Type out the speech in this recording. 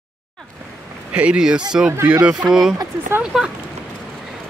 Haiti is so beautiful.